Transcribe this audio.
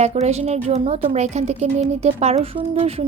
ডেকোরেশনের জন্য তোমরা এখান থেকে নিয়ে নিতে পারো সুন্দর সুন্দর।